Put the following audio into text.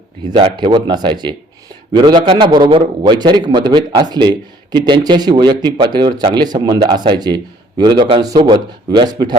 हिजा ठेवत नसायचे. विरोधकांना बरोबर वैचारिक मतभेद असले की त्यांच्याशी वैयक्तिक पातळीवर चांगले संबंध असायचे. विरोधकांसोबत व्यासपीठा.